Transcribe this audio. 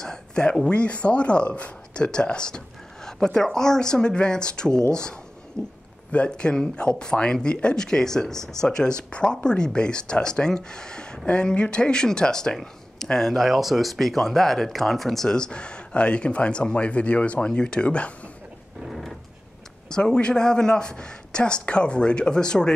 That we thought of to test. But there are some advanced tools that can help find the edge cases, such as property-based testing and mutation testing. And I also speak on that at conferences. You can find some of my videos on YouTube. So we should have enough test coverage of assorted